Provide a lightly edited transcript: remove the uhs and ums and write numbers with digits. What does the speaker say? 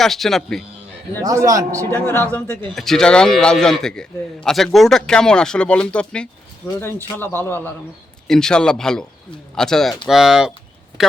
আসছেন আপনি? রাউজান থেকে। চিটাগাং রাউজান থেকে। আচ্ছা, গরুটা কেমন আসলে বলেন তো আপনি? গরুটা ইনশাল্লাহ ভালো, আল্লাহর রহমতে। ইনশাল্লাহ ভালো। আচ্ছা।